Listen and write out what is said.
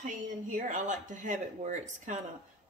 Pan here, I like to have it where it's kind of